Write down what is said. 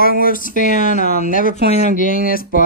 Wars fan. Never planning on getting this, but